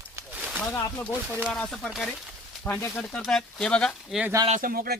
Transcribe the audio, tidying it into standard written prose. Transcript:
बघा, आपलं गोड परिवार अशा प्रकारे फांद्या कट करतायत. हे बघा, हे झाड असं मोकळं.